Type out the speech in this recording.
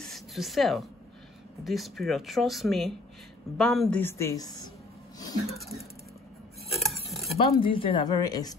To sell this period. Trust me, BAM these days are very expensive.